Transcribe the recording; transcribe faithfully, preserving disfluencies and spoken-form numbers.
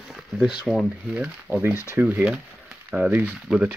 This one here, or these two here, uh, these were the two.